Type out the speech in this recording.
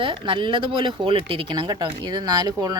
നല്ലതുപോലെ ഹോൾ ഇട്ടിരിക്കണം കേട്ടോ. ഇത് 4 ഹോൾ.